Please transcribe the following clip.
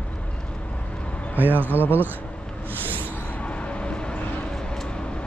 Bayağı kalabalık.